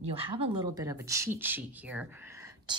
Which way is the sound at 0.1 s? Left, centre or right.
Centre.